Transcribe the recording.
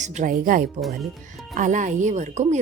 డ్రైగా అయిపోవాలి. అలా అయ్యే వరకు మీరు.